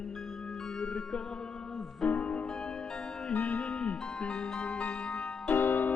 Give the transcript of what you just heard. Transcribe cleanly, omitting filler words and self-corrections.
Зірка зійти.